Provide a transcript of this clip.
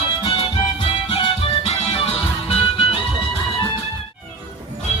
(no speech)